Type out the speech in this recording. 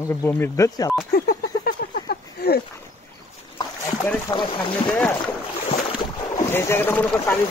বমির ধরছে। একবারে সবার সামনে দেয় এই জায়গাটা মনে কর পানি।